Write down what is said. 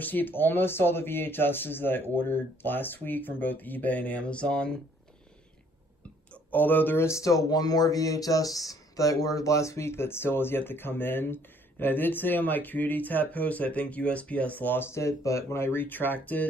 Received almost all the VHSs that I ordered last week from both eBay and Amazon. Although there is still one more VHS that I ordered last week that still has yet to come in. And I did say on my community tab post, I think USPS lost it, but when I retracked it,